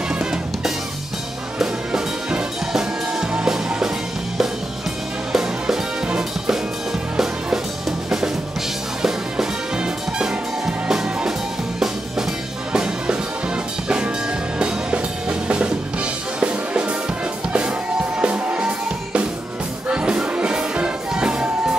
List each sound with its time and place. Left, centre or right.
0.1 s drum kit: centre
1.6 s music: centre
5.3 s music: centre
9.0 s music: centre
12.7 s music: centre